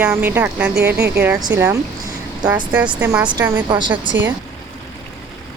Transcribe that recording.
আমি ঢাকনা দিয়ে ঢেকে রাখছিলাম। তো আস্তে আস্তে মাছটা আমি কষাচ্ছি।